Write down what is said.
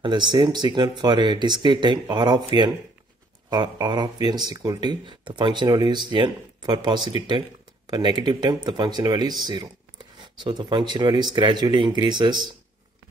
And the same signal for a discrete time r of n, r of n is equal to the function value is n for positive time, for negative time the function value is 0. So the function value is gradually increases.